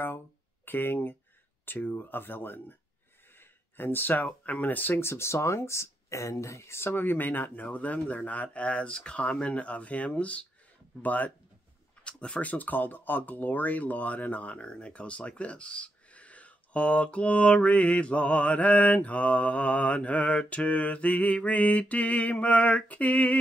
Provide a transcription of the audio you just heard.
King to a villain. And so I'm going to sing some songs, and some of you may not know them. They're not as common of hymns, but the first one's called All Glory, Laud, and Honor, and it goes like this. All glory, laud, and honor to the Redeemer King.